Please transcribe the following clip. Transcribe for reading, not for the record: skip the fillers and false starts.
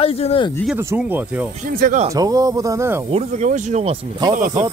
사이즈는 이게 더 좋은 것 같아요. 휨새가 저거보다는 오른쪽이 훨씬 좋은 것 같습니다. 다 왔다, 다.